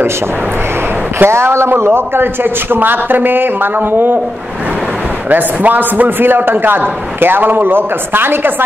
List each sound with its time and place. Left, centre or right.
1.2 s speech: right
2.0 s a man's voice: right
5.3 s a man's voice: right